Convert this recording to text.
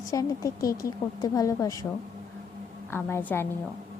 জার্নিতে কে কী করতে ভালোবাসো আমায় জানিও।